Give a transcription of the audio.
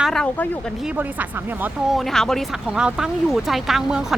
เราก็อยู่กันที่บริษัทสามเหลี่ยมออโต้นะคะ บริษัทของเราตั้งอยู่ใจกลางเมืองขอน